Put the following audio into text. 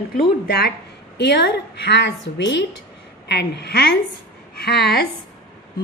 Conclude that air has weight and hence has